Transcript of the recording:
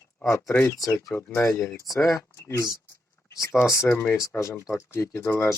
А 31 яйце із 107, скажімо так, ті, які долежали.